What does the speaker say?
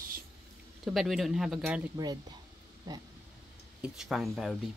Too bad we don't have a garlic bread. But It's fine, but it'll be